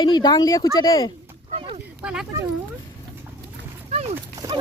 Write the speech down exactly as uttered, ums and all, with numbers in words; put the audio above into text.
নি ডাং লিয়ে খুঁজে দে।